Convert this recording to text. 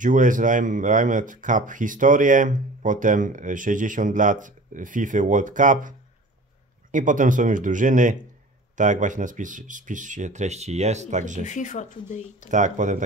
Jules Rimet Cup historię, potem 60 lat FIFA World Cup i potem są już drużyny. Tak właśnie na spisie treści jest, także FIFA Today. Tak, potem.